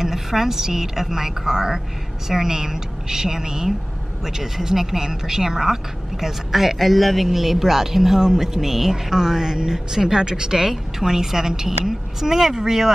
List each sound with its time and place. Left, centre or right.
0.0 s speech: centre